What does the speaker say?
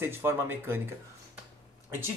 De forma mecânica. Eu tive